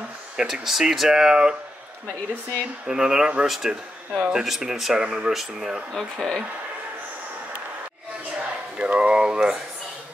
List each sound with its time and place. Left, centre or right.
0.4 s speech: centre
2.9 s speech: centre
3.4 s speech: centre
5.0 s speech: right
5.3 s speech: centre
5.9 s speech: centre
8.4 s a sound: centre
8.9 s speech: right